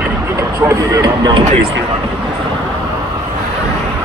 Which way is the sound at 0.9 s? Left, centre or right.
Right.